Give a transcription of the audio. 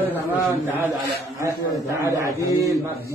تمام، تعال على تعال عديل ما في.